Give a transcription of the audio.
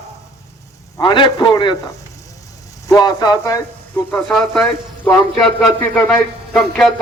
अनेक फोन येतात, तो असाच आहे, तो तसाच आहे, तो आमच्याच जातीचा नाही, तमक्याच.